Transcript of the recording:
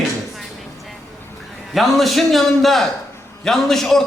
Yanlışın yanında, yanlış.